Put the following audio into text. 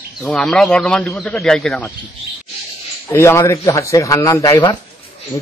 এবং আমরাও বর্ধমান ডিপো থেকে ডিআইকে জানাচ্ছি। এই আমাদের একটি শেখ হান্নান ড্রাইভার, উনি।